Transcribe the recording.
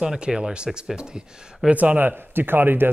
On a KLR 650, if it's on a Ducati.